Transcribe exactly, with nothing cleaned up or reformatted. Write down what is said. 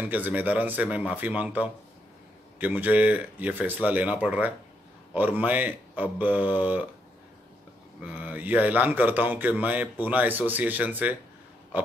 के ज़िम्मेदारान से मैं माफ़ी मांगता हूँ कि मुझे ये फ़ैसला लेना पड़ रहा है और मैं अब ये ऐलान करता हूँ कि मैं पूना एसोसिएशन से।